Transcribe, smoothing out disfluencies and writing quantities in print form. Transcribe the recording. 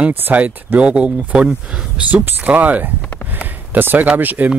Langzeitwirkung von Substral. Das Zeug habe ich im